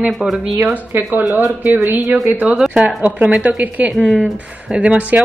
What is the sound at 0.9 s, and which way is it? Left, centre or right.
Speech, right.